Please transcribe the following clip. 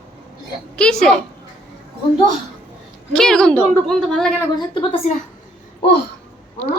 কিসে? গন্ধ। কি এর গন্ধ? গন্ধ, গন্ধ ভালো লাগে না, ঘরে থাকতে পারতাছি না। ও।